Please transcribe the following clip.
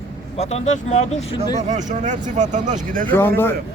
Vatandaş mağdur şimdi. Bak şu an hepsi vatandaş gidecek Şu anda arabaya.